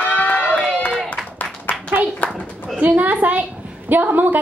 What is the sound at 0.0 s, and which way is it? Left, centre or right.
Run, left.